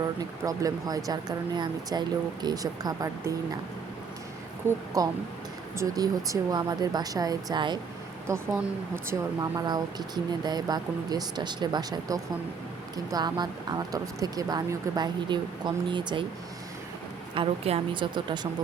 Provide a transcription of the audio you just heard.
অনেক প্রবলেম হয়, যার কারণে আমি চাইলেও ওকে এইসব খাবার দিই না, খুব কম। যদি হচ্ছে ও আমাদের বাসায় যায় তখন হচ্ছে ওর মামারা ওকে কিনে দেয়, বা কোনো গেস্ট আসলে বাসায় তখন, কিন্তু আমার তরফ থেকে বা আমি ওকে বাইরে কম নিয়ে যাই। আর ওকে আমি যতটা সম্ভব।